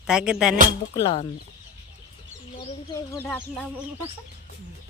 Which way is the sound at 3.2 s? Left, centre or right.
Centre.